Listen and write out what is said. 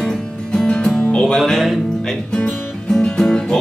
Aber nein, nein.